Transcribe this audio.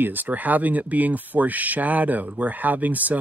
We're having it being foreshadowed. We're having some